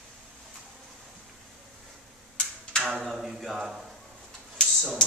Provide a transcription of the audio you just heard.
I love you, God, so much.